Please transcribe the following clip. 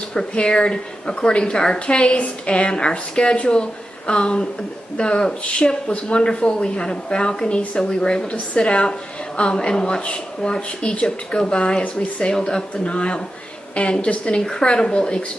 Prepared according to our taste and our schedule. The ship was wonderful. We had a balcony, so we were able to sit out and watch Egypt go by as we sailed up the Nile. And just an incredible